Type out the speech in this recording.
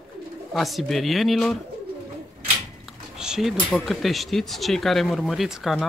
a siberienilor. Și după câte știți, cei care mă urmăriți canalul,